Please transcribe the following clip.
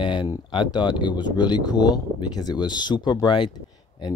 And I thought it was really cool because it was super bright and